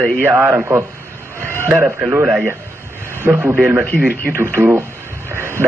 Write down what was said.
Iyo aarankood dharabka loolaya markuu dheelma kibirkii turturo.